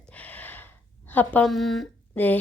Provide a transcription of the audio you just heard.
അപ്പം.